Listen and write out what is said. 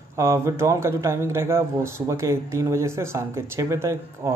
Withdrawal का जो timing रहेगा वो सुबह के 3 बजे से शाम के 6 बजे तक। और।